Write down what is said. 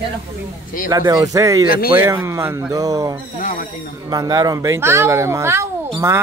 Sí, las de José y después mandaron $20 más.